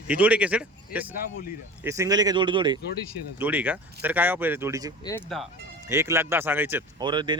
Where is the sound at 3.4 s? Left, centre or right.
Centre.